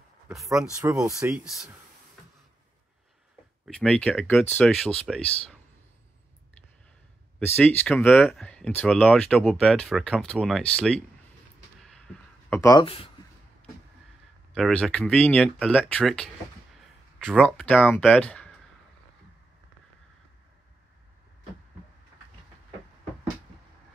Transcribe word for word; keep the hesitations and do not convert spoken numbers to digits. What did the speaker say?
The front swivel seats, which make it a good social space. The seats convert into a large double bed for a comfortable night's sleep. Above, there is a convenient electric drop-down bed.